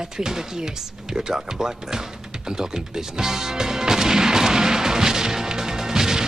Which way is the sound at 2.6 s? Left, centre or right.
Centre.